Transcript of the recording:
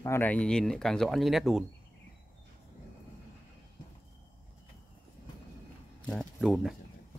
Mã này nhìn càng rõ những nét đùn. Đấy, đùn này.